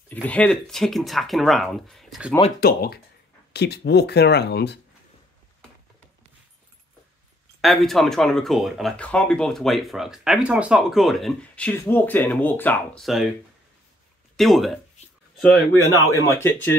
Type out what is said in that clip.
If you can hear the tick and tacking around, it's because my dog keeps walking around every time I'm trying to record, and I can't be bothered to wait for her, because every time I start recording, she just walks in and walks out. So deal with it. So we are now in my kitchen.